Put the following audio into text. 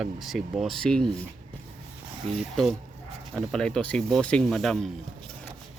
Si Bossing. Dito. Ano pala ito? Si Bossing Madam.